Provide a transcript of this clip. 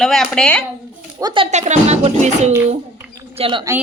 હવે આપણે ઉતરતા ક્રમમાં ગોઠવીશું. ચલો, અહીંયા.